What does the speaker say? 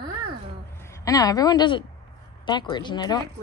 I know, everyone does it backwards, and I don't.